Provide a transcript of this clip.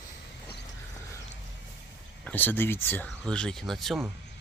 Ось дивіться, лежить на цьому.